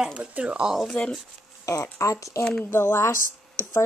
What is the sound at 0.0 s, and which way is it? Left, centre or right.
Speech, centre.